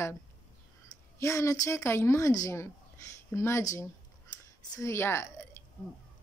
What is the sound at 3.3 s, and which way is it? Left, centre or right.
Speech, left.